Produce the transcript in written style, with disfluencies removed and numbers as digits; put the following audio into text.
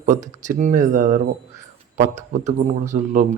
10 சின்ன இதாக தான் இருக்கும். 10 10க்குன்னு கூட சொல்ல.